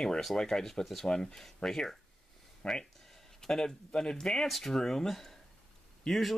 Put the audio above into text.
Anywhere. So like I just put this one right here, right? An advanced room usually.